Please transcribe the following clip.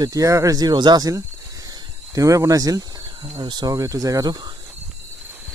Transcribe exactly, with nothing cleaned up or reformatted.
তেতিয়াৰ যি ৰজা আছিল, তেওঁৱে বনাইছিল। আৰু চাওক এইটো জেগাটো।